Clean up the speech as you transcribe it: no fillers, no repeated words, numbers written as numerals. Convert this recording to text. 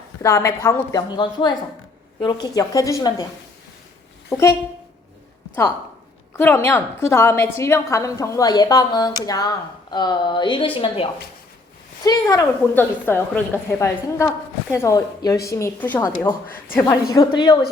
그 다음에 광우병, 이건 소에서. 이렇게 기억해 주시면 돼요. 오케이? 자, 그러면 그 다음에 질병 감염 경로와 예방은 그냥 읽으시면 돼요. 틀린 사람을 본 적 있어요. 그러니까 제발 생각해서 열심히 푸셔야 돼요. 제발 이거 틀려오시면.